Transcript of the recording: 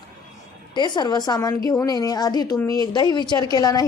ते सर्व सामान घेऊन येण्याआधी तुम्ही एकदाही विचार केला नाही.